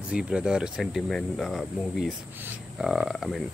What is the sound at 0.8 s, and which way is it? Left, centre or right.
Speech, centre.